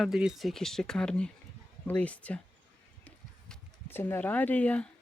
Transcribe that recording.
Дивіться, які шикарні листя. Цинерарія.